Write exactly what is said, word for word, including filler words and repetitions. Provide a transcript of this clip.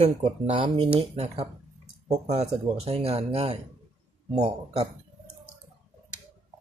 รื่องกดน้ำมินินะครับ พกพาสะดวกใช้งานง่าย เหมาะกับ